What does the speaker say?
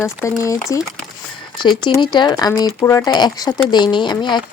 আস্তে নিয়েছি। সেই চিনিটার আমি পুরোটা একসাথে দেইনি, আমি এক